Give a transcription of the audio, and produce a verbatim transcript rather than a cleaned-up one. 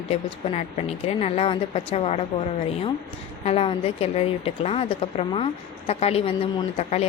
Table spoon add பண்ணிக்கிறேன். நல்லா வந்து பச்சை வாடை போகிற வரையும் நல்லா வந்து கிளறி விட்டுக்கலாம். அதுக்கப்புறமா தக்காளி வந்து மூணு தக்காளி.